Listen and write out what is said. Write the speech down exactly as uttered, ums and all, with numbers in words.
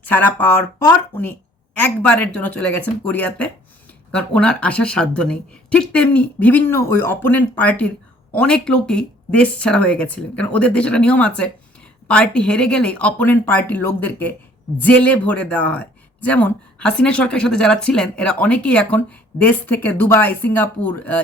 ছাড়া পাওয়ার পর উনি একবারের জন্য চলে গেছেন কোরিয়াতে, কারণ ওনার আসার সাধ্য নেই। ঠিক তেমনি বিভিন্ন ওই অপোনেন্ট পার্টির অনেক লোকই দেশ ছাড়া হয়ে গেছিলেন, কারণ ওদের দেশে একটা নিয়ম আছে, পার্টি হেরে গেলেই অপোনেন্ট পার্টির লোকদেরকে জেলে ভরে দেওয়া হয়। যেমন হাসিনা সরকারের সাথে যারা ছিলেন, এরা অনেকেই এখন দেশ থেকে দুবাই, সিঙ্গাপুর।